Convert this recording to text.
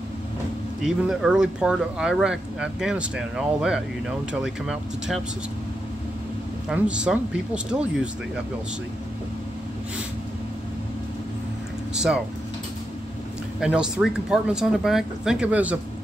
Even the early part of Iraq, Afghanistan, and all that, you know, until they come out with the TAP system. And some people still use the FLC. So, and those three compartments on the back, think of it as a